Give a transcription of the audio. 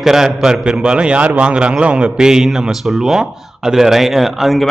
இருப்பார் பெரும்பாலும். யார் வாங்குறாங்களோ அவங்க பேயின்னு நம்ம சொல்லுவோம். அதில் அங்கே.